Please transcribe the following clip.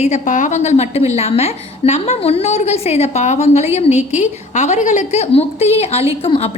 செய்த பாவங்கள் மட்டும் இல்லாமல் நம்ம முன்னோர்கள் செய்த பாவங்களையும் நீக்கி அவர்களுக்கு முக்தியை அளிக்கும்.